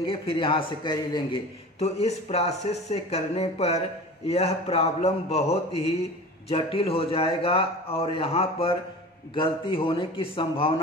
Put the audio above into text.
फिर यहाँ से कैरी लेंगे। तो इस प्रोसेस से करने पर यह प्रॉब्लम बहुत ही जटिल हो जाएगा और यहाँ पर गलती होने की संभावना।